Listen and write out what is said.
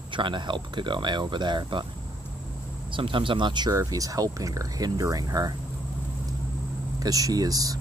Trying to help Kagome over there, but sometimes I'm not sure if he's helping or hindering her, because she is